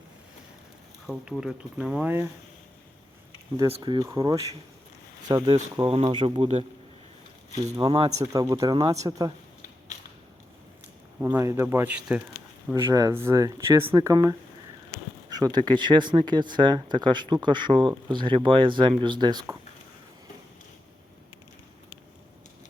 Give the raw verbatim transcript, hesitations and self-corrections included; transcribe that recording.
Халтури тут немає. Дискові хороші. Ця дискова, вона вже буде з дванадцята або тринадцята. Вона йде, бачите, вже з чисниками. Що таке чисники? Це така штука, що згрібає землю з диску.